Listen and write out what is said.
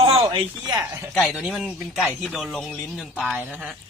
ไอ้เหี้ย ไก่ตัวนี้มันเป็นไก่ที่โดนลงลิ้นจนตายนะฮะ